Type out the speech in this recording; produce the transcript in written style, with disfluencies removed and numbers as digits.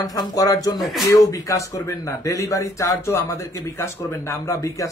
Confirm করার জন্য কেউ বিকাশ করবেন না, ডেলিভারি চার্জও আমাদেরকে বিকাশ করবেন না, আমরা বিকাশ।